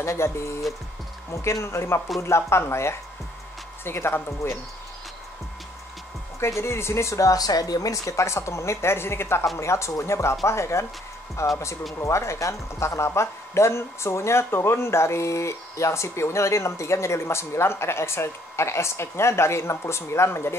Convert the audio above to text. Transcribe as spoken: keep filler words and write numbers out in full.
Jadi mungkin lima puluh delapan lah ya. Sini kita akan tungguin. Oke, jadi di sini sudah saya diemin sekitar satu menit ya. Di sini kita akan melihat suhunya berapa ya kan. Uh, masih belum keluar ya kan, entah kenapa. Dan suhunya turun dari yang C P U-nya tadi enam puluh tiga menjadi lima puluh sembilan, R S X-nya dari enam puluh sembilan menjadi